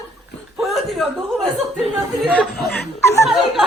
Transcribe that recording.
보여드려. 녹음해서 들려드려. 사이가.